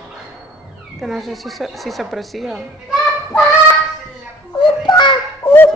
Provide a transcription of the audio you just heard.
Que no sé si s'aprecia.